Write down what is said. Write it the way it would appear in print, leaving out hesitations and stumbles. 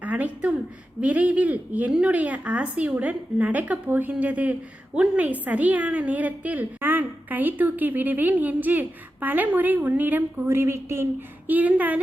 அனைத்தும் விரைவில் என்னுடைய ஆசையுடன் நடக்கப் போகின்றது. உன்னை சரியான நேரத்தில் நான் கை தூக்கி விடுவேன் என்று பலமுறை உன்னிடம் கூறிவிட்டேன். இருந்தாலும்.